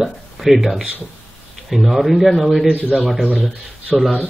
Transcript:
Grid also. In our India nowadays, the whatever the solar.